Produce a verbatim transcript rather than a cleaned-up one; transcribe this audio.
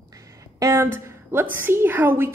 And let's see how we